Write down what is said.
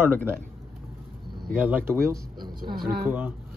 Look at that. You guys like the wheels? That one's awesome. Pretty cool, huh?